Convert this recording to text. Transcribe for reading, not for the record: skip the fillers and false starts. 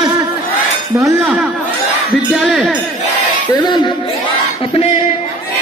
मोहल्ला, विद्यालय एवं अपने।